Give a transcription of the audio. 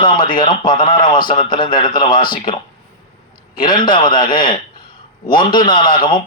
அதிகாரம் 16ஆம் வசனத்துல இந்த இடத்துல வாசிக்கிறோம். இரண்டாவதாக 1 நாளாகமம்.